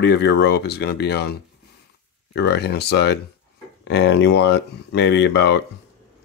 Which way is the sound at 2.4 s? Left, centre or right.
Left.